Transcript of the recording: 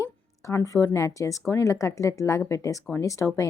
కార్న్ఫ్లోర్ని add చేసుకొని ఇలా cutlet లాగా పెట్టేసుకోండి స్టవ్ పైన.